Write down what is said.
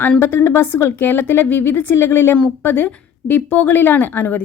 52 ബസ്സുകൾ കേരളത്തിലെ വിവിധ ജില്ലകളിലെ 30 ഡിപ്പോകളിലാണ് അനുവദിച്ചത്.